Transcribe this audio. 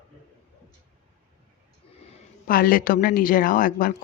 পারলে তোমরা নিজেরাও একবার।